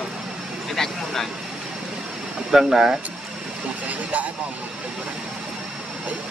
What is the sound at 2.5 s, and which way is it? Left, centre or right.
Speech, centre.